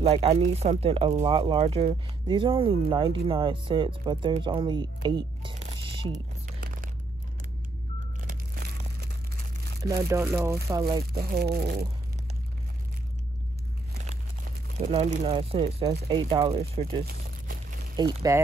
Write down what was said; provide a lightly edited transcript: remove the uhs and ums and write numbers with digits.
Like, I need something a lot larger. These are only 99 cents, but there's only 8 sheets. And I don't know if I like the whole, but 99 cents, that's $8 for just 8 bags.